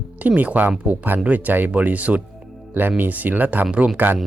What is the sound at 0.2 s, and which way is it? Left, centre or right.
Speech, right.